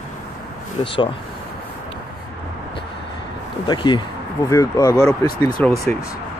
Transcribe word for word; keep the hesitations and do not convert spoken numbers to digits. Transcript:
Olha só. Então tá aqui. Vou ver agora o preço deles pra vocês.